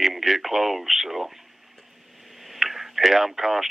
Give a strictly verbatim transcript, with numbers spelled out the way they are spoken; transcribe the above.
Even get close. So, yeah, I'm constantly.